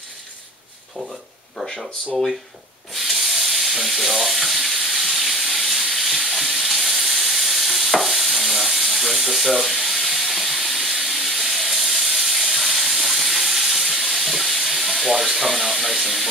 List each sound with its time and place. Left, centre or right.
2.9 s frying: centre